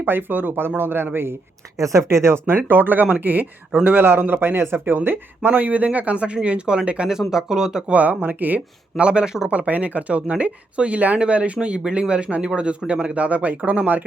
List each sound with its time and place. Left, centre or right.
0.0 s a man's voice: right
1.8 s speech: right
2.6 s a man's voice: right
4.9 s speech: right
7.1 s speech: centre
7.9 s speech: right
9.0 s speech: right
9.5 s speech: right